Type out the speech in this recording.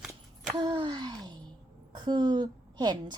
เฮ้ย คือเห็น